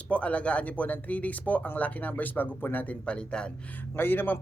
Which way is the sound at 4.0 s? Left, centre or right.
Left.